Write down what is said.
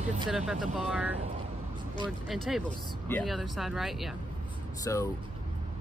You could sit up at the bar and tables on the other side, right? Yeah. So.